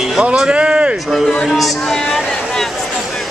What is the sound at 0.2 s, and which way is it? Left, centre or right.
Speech, centre.